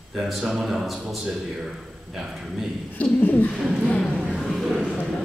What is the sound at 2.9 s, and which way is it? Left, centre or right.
Speech, left.